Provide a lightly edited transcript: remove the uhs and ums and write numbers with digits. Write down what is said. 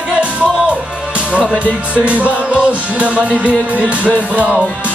Irgendwo. Kann mich nix überraschen, wenn man die wirklich wen braucht.